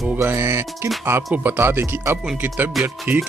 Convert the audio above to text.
हो गए हैं। लेकिन आपको बता दें कि अब उनकी तबीयत ठीक।